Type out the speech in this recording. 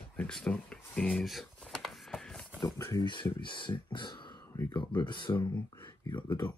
Next up is Doctor Who Series 6. We got River Song, you got the Doctor.